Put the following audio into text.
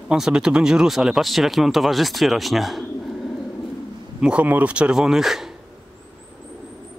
On sobie tu będzie rósł, ale patrzcie, w jakim on towarzystwie rośnie. Muchomorów czerwonych.